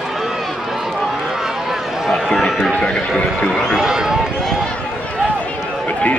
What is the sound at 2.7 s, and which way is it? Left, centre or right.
Run, centre.